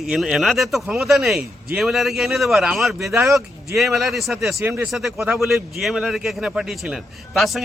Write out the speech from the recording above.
এনাদের তো ক্ষমতা নেই জিএমএলআরকে এনে দেওয়ার। আমার বিধায়ক জিএমএলআরের সাথে, সিএমডির সাথে কথা বলে জিএমএলআরকে এখানে পাঠিয়েছিলেন, তার সঙ্গে।